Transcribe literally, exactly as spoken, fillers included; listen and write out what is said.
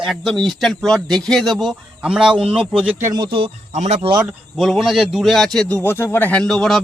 একদম instant plot দেখিয়ে দেবো। আমরা অন্য প্রজেক্টের মতো আমরা প্লট বলবো না যে দূরে আছে, দু বছর পরে হ্যান্ড ওভার হবে।